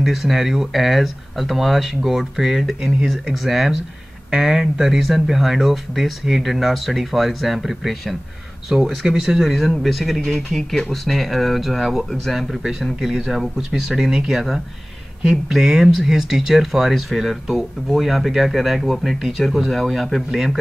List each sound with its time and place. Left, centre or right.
0.0 s speech: centre